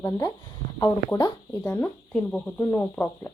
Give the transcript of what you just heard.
ಬಂದರೆ ಅವರು ಕೂಡ ಇದನ್ನು ತಿನ್ನಬಹುದು, ನೋ ಪ್ರಾಬ್ಲಮ್.